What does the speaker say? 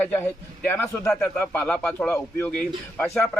ज्या आहेत त्यांना सुद्धा त्याचा पालापाचोळा उपयोग येईल अशा.